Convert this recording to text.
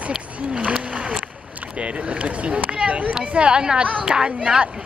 16, dude. Dead at 16, did you say? I said I'm not done, not.